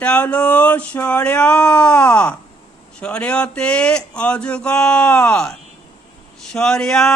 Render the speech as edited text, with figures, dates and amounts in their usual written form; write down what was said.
এটা হলো সরেয়া, সরেয়তে অজগর, সরেয়া।